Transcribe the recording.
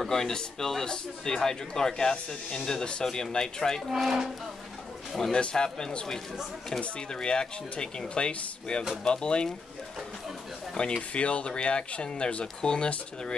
We're going to spill the hydrochloric acid into the sodium nitrite. When this happens, we can see the reaction taking place. We have the bubbling. When you feel the reaction, there's a coolness to the